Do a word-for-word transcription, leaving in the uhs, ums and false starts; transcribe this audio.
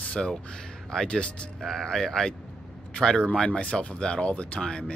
So I just, I, I try to remind myself of that all the time.